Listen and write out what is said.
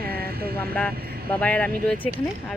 তো আমরা বাবা আর আমি রয়েছে এখানে। আর